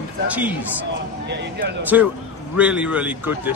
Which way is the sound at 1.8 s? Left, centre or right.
Centre.